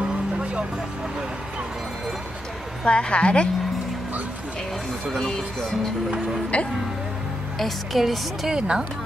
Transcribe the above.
Vad är här? Eskilstuna.